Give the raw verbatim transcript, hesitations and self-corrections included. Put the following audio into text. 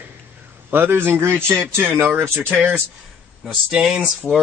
Leather's in great shape too, no rips or tears, no stains, floor.